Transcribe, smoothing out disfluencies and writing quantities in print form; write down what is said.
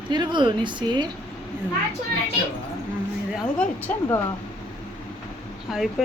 తిరుగు నిస్సి. ఇది అదిగో ఇచ్చానుగా, అయిపోయి.